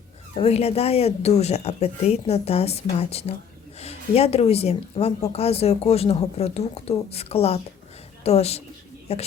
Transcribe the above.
Виглядає дуже апетитно та смачно. Я, друзі, вам показую кожного продукту склад. Тож, якщо